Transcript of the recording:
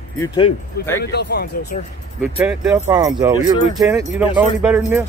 You too. Lieutenant Delfonso, sir. Lieutenant Delfonso. Yes, you're a lieutenant? You don't know any better than this?